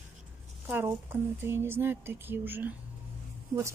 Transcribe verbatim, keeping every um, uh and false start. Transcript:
Коробка, ну это я не знаю, такие уже. Вот.